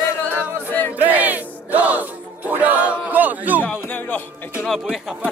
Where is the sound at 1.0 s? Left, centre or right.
Right.